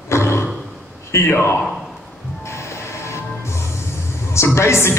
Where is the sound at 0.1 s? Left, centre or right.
Left.